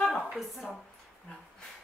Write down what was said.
No, questo no. No.